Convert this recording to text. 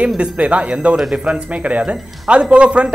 Display தான், எந்த ஒரு டிஃபரன்ஸுமே கிடையாது. அது போக ஃப்ரண்ட்